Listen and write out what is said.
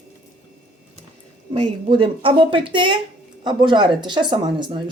Ми їх будемо або пекти, або жарити. Ще сама не знаю.